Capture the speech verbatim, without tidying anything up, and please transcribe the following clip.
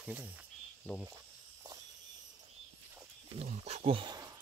너무 커. 너무 크고.